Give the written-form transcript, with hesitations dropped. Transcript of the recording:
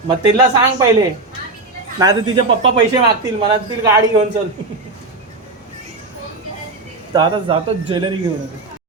मग तिला सांग पहिले, नाही तर तिचे पप्पा पैसे मागतील, म्हणतील गाडी घेऊन चल. तर आता जातो ज्वेलरी घेऊन येतो.